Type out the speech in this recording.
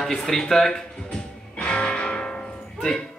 Nějaký street tag. Ty.